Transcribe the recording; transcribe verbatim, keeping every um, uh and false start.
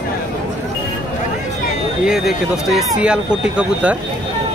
ये देखिए दोस्तों, ये सियालकोटी कबूतर।